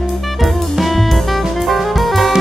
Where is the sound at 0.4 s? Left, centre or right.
Centre.